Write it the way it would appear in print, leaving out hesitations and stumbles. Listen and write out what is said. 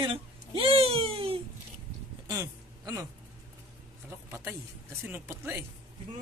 Yay! Ano? Kala ko patay. Kasi nung putla eh.